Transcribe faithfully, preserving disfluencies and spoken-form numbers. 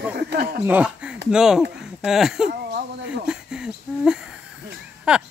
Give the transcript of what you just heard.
No, no. Vamos, vamos, Nelson.